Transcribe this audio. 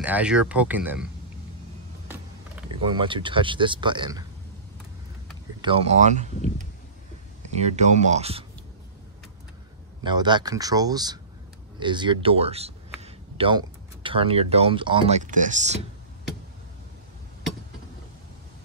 And as you're poking them, you're going to want to touch this button. Your dome on and your dome off. Now what that controls is your doors. Don't turn your domes on like this.